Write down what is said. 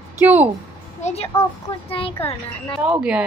क्यों? मुझे और कुछ नहीं करना। क्या हो गया है?